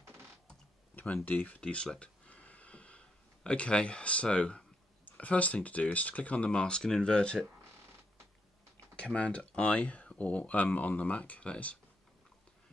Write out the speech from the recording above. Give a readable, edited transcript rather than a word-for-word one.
Command D for deselect. Okay, so first thing to do is to click on the mask and invert it. Command I or on the Mac, that is.